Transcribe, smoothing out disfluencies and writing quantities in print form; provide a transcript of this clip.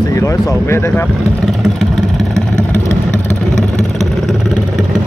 402 เมตรนะครับ